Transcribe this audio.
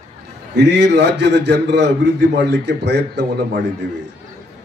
ಇಡೀ ರಾಜ್ಯದ ಜನರ ಅಭಿವೃದ್ಧಿ ಮಾಡಲಿಕ್ಕೆ ಪ್ರಯತ್ನವನ್ನು ಮಾಡಿದ್ದೀವಿ.